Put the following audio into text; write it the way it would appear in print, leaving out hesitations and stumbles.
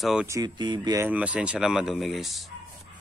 So, Chiu TV, ayan, masensya na madumi guys.